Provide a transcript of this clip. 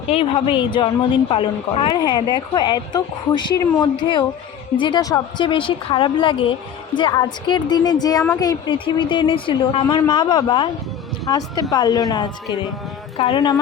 এইভাবেই জন্মদিন পালন করে। আর হ্যাঁ দেখো, এত খুশির মধ্যেও যেটা সবচেয়ে বেশি খারাপ লাগে যে আজকের দিনে যে আমাকে এই পৃথিবীতে এনেছিল, আমার মা বাবা আসতে পারলো না আজকের, কারণ আমার।